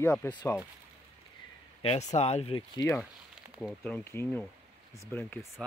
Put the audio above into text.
E ó, pessoal, essa árvore aqui, ó, com o tronquinho esbranquiçado.